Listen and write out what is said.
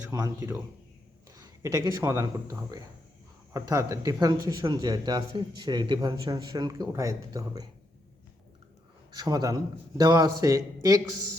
সমান 0। এটাকে সমাধান করতে হবে, অর্থাৎ ডিফারেন্সিয়েশন যেটা আছে সেই ডিফারেন্সিয়েশনকে উঠাই দিতে হবে। সমাধান দেওয়া আছে এক্স।